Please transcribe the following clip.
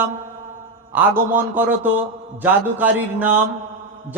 আগমন করত জাদুকারীর নাম।